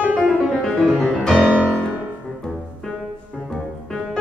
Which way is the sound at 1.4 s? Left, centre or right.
Right.